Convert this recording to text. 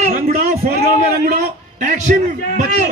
रंग उड़ाओ, फोरग्राउंड में रंग उड़ाओ, एक्शन बच्चों।